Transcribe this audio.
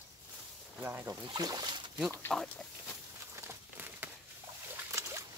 Gai rồi cái trước. Trước.